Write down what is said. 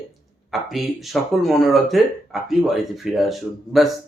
আপনি সফল মনোরথে আপনি বাড়িতে ফিরে আসুন, ব্যাস।